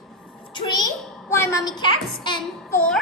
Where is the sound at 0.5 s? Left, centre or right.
Centre.